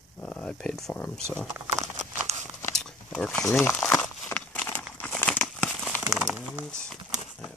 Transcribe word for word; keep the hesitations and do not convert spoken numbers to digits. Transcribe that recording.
Uh, I paid for them, so that works for me. And I have